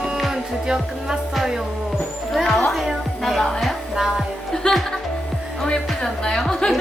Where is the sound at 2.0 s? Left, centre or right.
Centre.